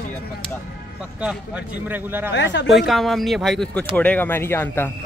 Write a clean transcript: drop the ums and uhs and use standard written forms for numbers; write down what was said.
पक्का पक्का। और जिम रेगुलर आ रहा है। कोई काम वाम नहीं है भाई तो इसको छोड़ेगा, मैं नहीं जानता।